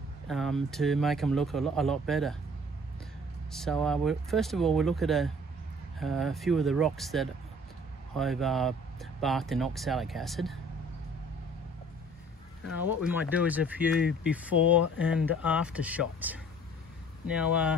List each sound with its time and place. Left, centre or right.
0.3 s speech: centre
3.5 s speech: centre
13.0 s speech: centre
17.4 s speech: centre